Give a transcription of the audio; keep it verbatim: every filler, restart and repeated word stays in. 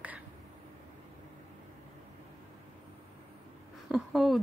Oh.